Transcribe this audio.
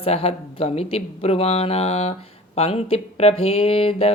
సహధ్వమితి బ్రువాణా పంక్తిప్రభేద.